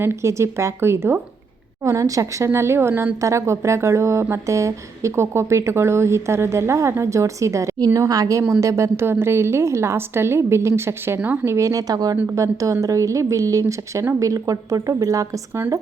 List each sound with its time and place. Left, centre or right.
0.0 s speech: right
1.8 s speech: right
2.5 s a woman's voice: right